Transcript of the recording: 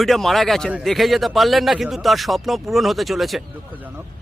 মারা গেছেন, দেখে যেতে পারলেন না, কিন্তু তার স্বপ্ন পূরণ হতে চলেছে। দুঃখজনক।